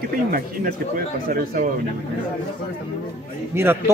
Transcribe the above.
¿Qué te imaginas que puede pasar el sábado en el Mira,